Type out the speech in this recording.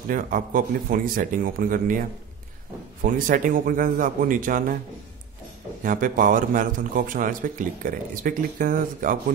आपको अपने फ़ोन की सेटिंग ओपन करनी है। फ़ोन की सेटिंग ओपन करने से आपको नीचे आना है, यहाँ पे पावर मैराथन का ऑप्शन आ रहा है, इस पर क्लिक करें। इस पर क्लिक करने से आपको।